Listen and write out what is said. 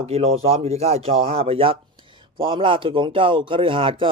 กิโลซ้อมอยู่ที่ค่ายช5พยัคฆ์ ฟอร์มล่าสุดของเจ้าคฤหาสน์ก็